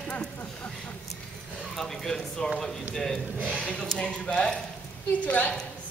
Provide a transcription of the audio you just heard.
Probably good and sore what you did. Think he'll change you back? He threatens.